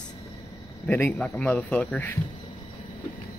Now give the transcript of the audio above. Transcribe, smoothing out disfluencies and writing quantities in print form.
Been eating like a motherfucker.